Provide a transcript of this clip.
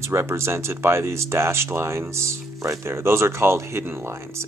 It's represented by these dashed lines right there. Those are called hidden lines.